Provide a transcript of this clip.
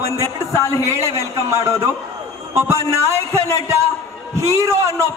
ಒಂದೆರಡು ಸಾಲ ಹೇಳೇ welcome ಮಾಡೋದು. ಒಬ್ಬ ನಾಯಕ ನಟ, ಹೀರೋ ಅನ್ನೋ.